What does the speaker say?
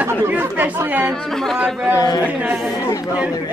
You're especially handsome, my eyebrows, you know.